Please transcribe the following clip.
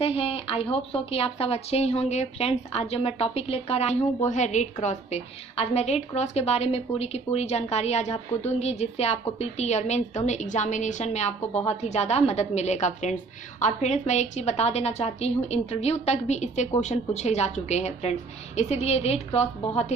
हैं। I hope so कि आप सब अच्छे ही होंगे। फ्रेंड्स, आज जो मैं टॉपिक लेकर आई हूँ वो है रेड क्रॉस पे। आज मैं रेड क्रॉस के बारे में पूरी की पूरी जानकारी आज आपको दूंगी, जिससे आपको पीटी और मेंस दोनों एग्जामिनेशन में आपको बहुत ही ज़्यादा मदद मिलेगा फ्रेंड्स। और फ्रेंड्स, मैं एक चीज़ बता देना चाहती हूँ, इंटरव्यू तक भी इससे क्वेश्चन पूछे जा चुके हैं फ्रेंड्स, इसीलिए रेड क्रॉस बहुत ही